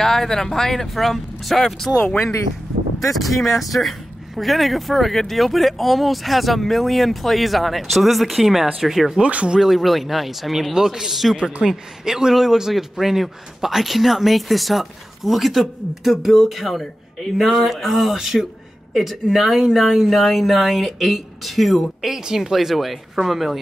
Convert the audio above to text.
Guy that I'm buying it from. Sorry if it's a little windy. This Keymaster, we're gonna go for a good deal, but it almost has a million plays on it. So this is the Keymaster here. Looks really, really nice. I mean, looks super clean. It literally looks like it's brand new, but I cannot make this up. Look at the bill counter. Oh shoot. It's 999982. 18 plays away from a million.